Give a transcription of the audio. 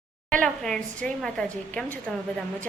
Hello friends, જય માતાજી. કેમ છો તમે બધા? મજા?